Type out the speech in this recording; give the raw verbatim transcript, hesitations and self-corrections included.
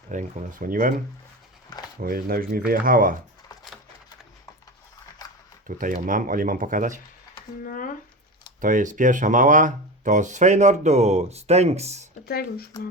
Ręką zasłoniłem, bo jedna już mi wyjechała. Tutaj ją mam. Oli, mam pokazać? No. To jest pierwsza mała. To z Feyenoordu, Stengs. To tego już mam.